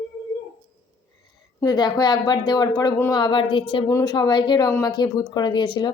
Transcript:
দেখো একবার দেওয়ার পরে বুনু আবার দিচ্ছে। বুনু সবাইকে রং মাখিয়ে ভূত করে দিয়েছিল।